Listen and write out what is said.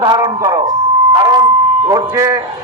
ধারণ করো, কারণ ধৈর্যে।